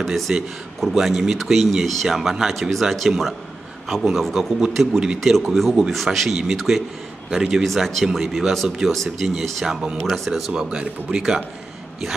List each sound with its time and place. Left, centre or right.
0.3 s speech: centre
0.8 s speech: centre
10.5 s speech: centre